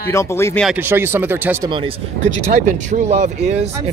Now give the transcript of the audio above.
If you don't believe me, I can show you some of their testimonies. Could you type in true love is?